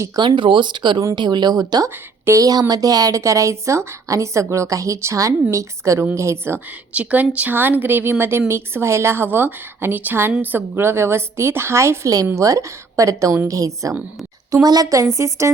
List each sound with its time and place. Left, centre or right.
0.2 s speech: right
1.1 s speech: right
2.2 s a woman's voice: right
6.9 s a woman's voice: centre; by 13.9 s right
14.5 s a woman's voice: right